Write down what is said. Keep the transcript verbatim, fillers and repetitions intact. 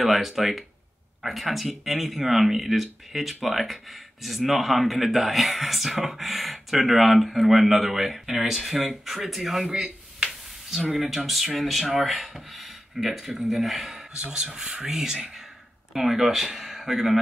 Realized, like, I can't see anything around me. It is pitch black. This is not how I'm gonna die. So turned around and went another way. Anyways, feeling pretty hungry, so I'm gonna jump straight in the shower and get to cooking dinner. It was also freezing. Oh my gosh, look at the